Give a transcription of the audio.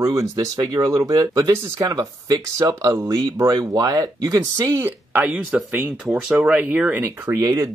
Ruins this figure a little bit. But this is kind of a fix-up Elite Bray Wyatt. You can see I used the Fiend torso right here, and it created